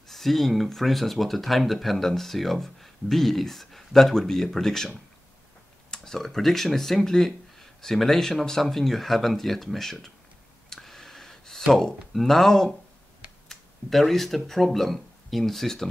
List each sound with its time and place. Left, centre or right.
0.1 s speech: centre
10.7 s a sound: centre
11.7 s speech: centre